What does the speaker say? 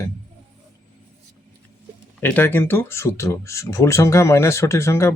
এটা কিন্তু সূত্র, ভুল সংখ্যা মাইনাস সঠিক সংখ্যা।